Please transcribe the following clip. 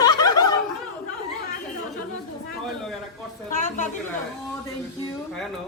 Thank you.